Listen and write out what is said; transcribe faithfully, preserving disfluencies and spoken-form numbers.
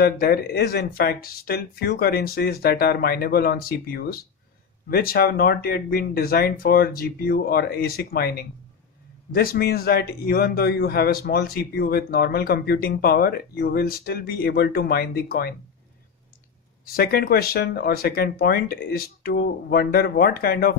That there is in fact still few currencies that are mineable on C P Us, which have not yet been designed for G P U or A S I C mining. This means that even though you have a small C P U with normal computing power, you will still be able to mine the coin. Second question or second point is to wonder what kind of